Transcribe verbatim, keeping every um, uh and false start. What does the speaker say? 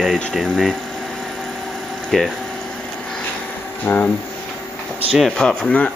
Gauge down there. Yeah. Um, so yeah, apart from that,